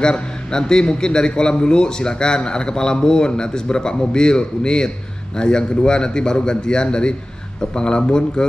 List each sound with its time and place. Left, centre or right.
0.0 s a man's voice: centre